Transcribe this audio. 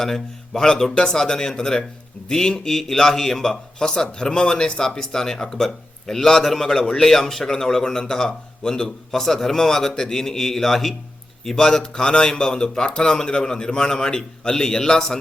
ಬಹಳ ದೊಡ್ಡ ಸಾಧನೆ ಅಂತಂದರೆ ದೀನ್ ಇ ಇಲಾಹಿ ಎಂಬ ಹೊಸ ಧರ್ಮವನ್ನೇ ಸ್ಥಾಪಿಸ್ತಾನೆ ಅಕ್ಬರ್. ಎಲ್ಲ ಧರ್ಮಗಳ ಒಳ್ಳೆಯ ಅಂಶಗಳನ್ನು ಒಳಗೊಂಡಂತಹ ಒಂದು ಹೊಸ ಧರ್ಮವಾಗುತ್ತೆ ದೀನ್ ಇ ಇಲಾಹಿ. ಇಬಾದತ್ ಖಾನಾ ಎಂಬ ಒಂದು ಪ್ರಾರ್ಥನಾ ಮಂದಿರವನ್ನು ನಿರ್ಮಾಣ ಮಾಡಿ ಅಲ್ಲಿ ಎಲ್ಲ.